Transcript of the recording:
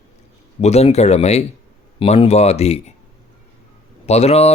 புதன்கிழமை மன்வாதி. 16.